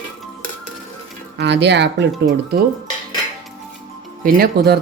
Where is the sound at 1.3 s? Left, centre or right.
Right.